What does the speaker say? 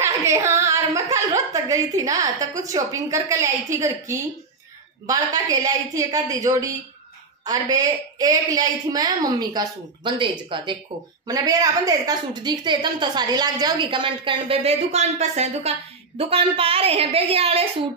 आगे। हाँ, और मैं कल रोहतक गई थी ना, तो कुछ शॉपिंग करके ले आई थी घर की, बालकां के ले आई थी एक आधी जोड़ी, और बे एक ले आई थी मैं मम्मी का सूट बंदेज का। देखो, मन्ने बेरा बंदेज का सूट दिखते तम तो सारी लाग जाओगी कमेंट करन, बेबे दुकान पर सै, दुकान पर आ रहे हैं बे ये आले सूट।